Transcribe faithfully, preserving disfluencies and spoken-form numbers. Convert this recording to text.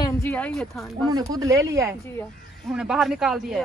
जी, आई है थान। उन्होंने खुद ले लिया है? जी हाँ। उन्होंने बाहर निकाल दिया है।